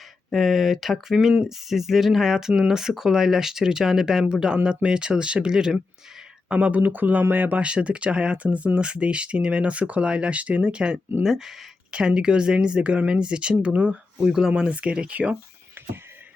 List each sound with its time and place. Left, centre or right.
0.3 s speech: centre
6.5 s speech: right
7.6 s speech: right
11.2 s speech: centre
11.9 s speech: centre
14.2 s speech: centre